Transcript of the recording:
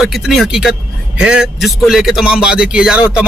कितनी हकीकत है जिसको लेके तमाम वादे किए जा रहे हैं और।